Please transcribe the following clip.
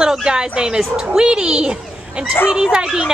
Little guy's name is Tweety, and Tweety's ID